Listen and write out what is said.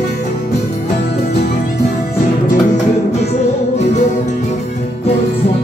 Sigo solo con su.